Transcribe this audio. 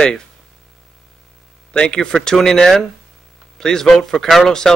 Safe. Thank you for tuning in. Please vote for Carlos.